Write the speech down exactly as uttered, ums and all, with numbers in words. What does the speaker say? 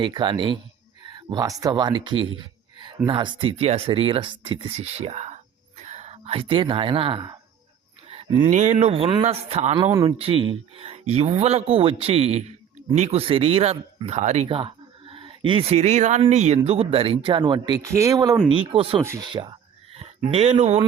కానీ వాస్తవానికి నా స్థితి ఆ శరీర స్థితి శిష్య. అయితే నాయనా, నేను ఉన్న స్థానం నుంచి ఇవ్వలకు వచ్చి నీకు శరీరధారిగా ఈ శరీరాన్ని ఎందుకు ధరించాను అంటే కేవలం నీకోసం శిష్య. నేను ఉన్న.